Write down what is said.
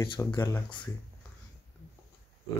Inaitwa Galaxy.